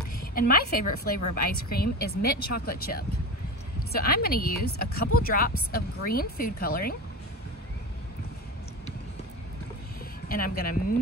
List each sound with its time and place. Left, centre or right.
0.2 s a woman's voice: left
10.2 s speech: left